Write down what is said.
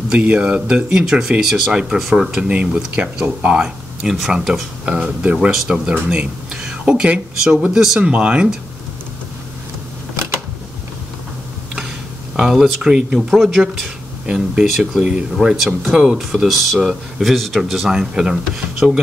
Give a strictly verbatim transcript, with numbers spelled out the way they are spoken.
The, uh, the interfaces I prefer to name with capital I in front of uh, the rest of their name. Okay, so with this in mind, uh, let's create new project and basically write some code for this uh, visitor design pattern. So we're